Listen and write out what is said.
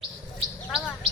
বাবা।